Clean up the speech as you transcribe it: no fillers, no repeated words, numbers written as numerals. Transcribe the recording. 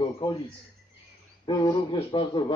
Okolic. Był również bardzo